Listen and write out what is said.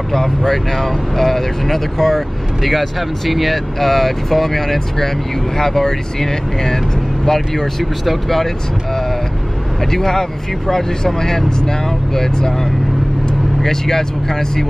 Off right now. There's another car that you guys haven't seen yet. If you follow me on Instagram, you have already seen it, and a lot of you are super stoked about it. I do have a few projects on my hands now, but I guess you guys will kind of see.